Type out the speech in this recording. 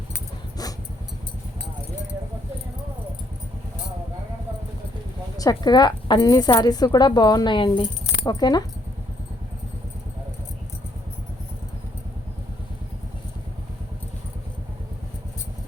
చక్కగా అన్ని శారీస్ కూడా బాగున్నాయండి. ఓకేనా?